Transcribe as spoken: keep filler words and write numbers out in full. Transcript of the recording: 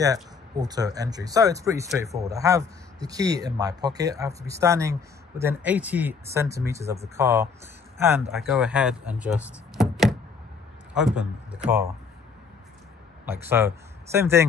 Get auto entry. So it's pretty straightforward. I have the key in my pocket. I have to be standing within eighty centimeters of the car, and I go ahead and just open the car like so. Same thing.